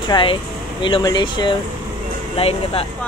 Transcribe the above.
Try Milo Malaysia lain ke tak?